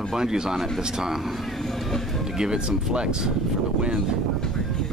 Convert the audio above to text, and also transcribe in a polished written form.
Bungees on it this time to give it some flex for the wind.